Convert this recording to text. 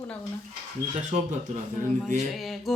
এটা সব জাতর আছে, এটা নিজে।